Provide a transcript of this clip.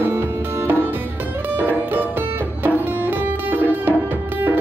(no speech)